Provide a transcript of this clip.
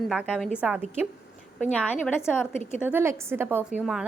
ഉണ്ടാക്കാൻ വേണ്ടി സാധിക്കും. അപ്പോൾ ഞാനിവിടെ ചേർത്തിരിക്കുന്നത് ലക്സിന്റെ പെർഫ്യൂമാണ്.